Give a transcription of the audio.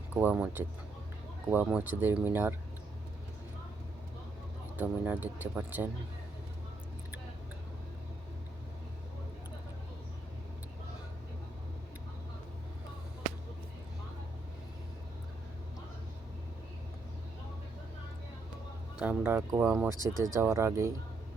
কুবা মসজিদ, কুবা মসজিদের মিনার, তো মিনার দেখতে পাচ্ছেন। আমরা কুবা মসজিদে যাওয়ার আগেই।